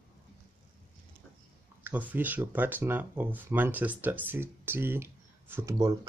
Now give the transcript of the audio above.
Official partner of Manchester City Football.